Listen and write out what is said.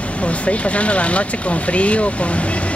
Pues estoy pasando la noche con frío, con